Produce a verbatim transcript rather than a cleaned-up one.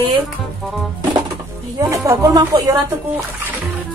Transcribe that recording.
Iya, nek bakul mah kok ya ora tuku.